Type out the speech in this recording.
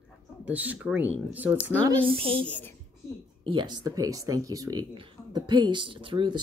the screen. So it's not You mean paste? Yes, the paste. Thank you, sweetie. The paste through the